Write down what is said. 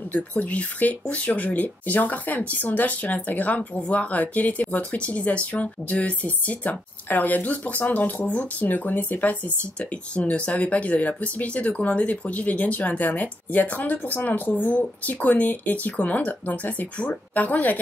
de produits frais ou surgelés. J'ai encore fait un petit sondage sur Instagram pour voir quelle était votre utilisation de ces sites. Alors il y a 12% d'entre vous qui ne connaissaient pas ces sites et qui ne savaient pas qu'ils avaient la possibilité de commander des produits vegan sur internet. Il y a 32% d'entre vous qui connaissent et qui commandent, donc ça c'est cool. Par contre, il y a